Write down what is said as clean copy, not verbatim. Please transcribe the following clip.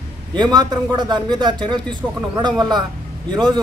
ఏమాత్రం కూడా దాని మీద చర్యలు తీసుకోకుండా ఉండడం వల్ల ఈరోజు.